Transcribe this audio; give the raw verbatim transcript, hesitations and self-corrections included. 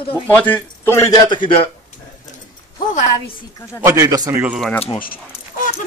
Mati, Tomi, gyertek ide! Hová viszik az Adja ide a személyigazolványát most. Ott van.